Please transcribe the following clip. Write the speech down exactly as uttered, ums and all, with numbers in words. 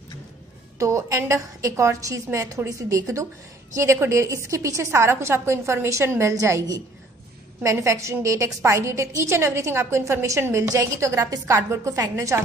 तो एंड एक और चीज़ मैं थोड़ी सी देख दूँ, ये देखो डियर, इसके पीछे सारा कुछ आपको इन्फॉर्मेशन मिल जाएगी, manufacturing date, expiry date, each and everything आपको इन्फॉर्मेशन मिल जाएगी। तो अगर आप इस कार्डबोर्ड को फेंकना चाहते